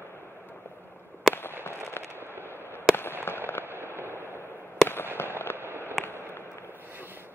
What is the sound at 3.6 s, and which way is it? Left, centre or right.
Fireworks, right.